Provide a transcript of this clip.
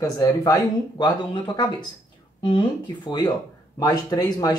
0 e vai 1, guarda 1 na tua cabeça. 1, que foi, ó, mais 3 mais